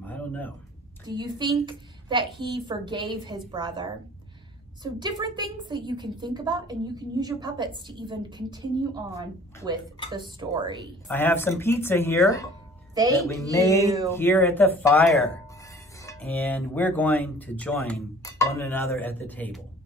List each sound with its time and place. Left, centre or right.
0.0 s a sound: centre
1.0 s a woman's voice: centre
11.1 s speech: centre
12.9 s a woman's voice: centre
13.2 s speech: centre